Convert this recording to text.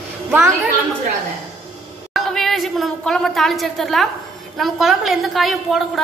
வாங்க வாங்க வியூவர்ஸ், இப்போ நம்ம குழம்ப தாளிச்சு எடுத்துடலாம். நம்ம குழம்புல எந்த காயும் போடக்கூடாது.